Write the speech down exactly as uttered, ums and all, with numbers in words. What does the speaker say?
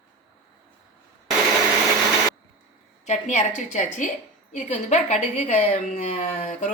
சட்னி அரைச்சி வச்சாச்சு. இதுக்கு வந்து இப்போ கடுகு, க கரு.